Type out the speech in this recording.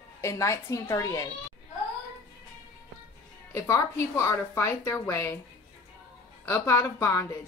In 1938. If our people are to fight their way up out of bondage,